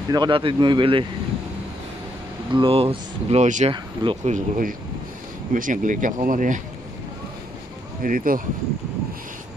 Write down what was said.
Hindi ako dati bumibili. Glosia. Glosia. Miss nga, glick ako Maria. Eh, dito.